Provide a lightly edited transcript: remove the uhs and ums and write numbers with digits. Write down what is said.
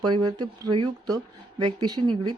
परिवर्ते प्रयुक्त व्यक्तीशी निगडीत.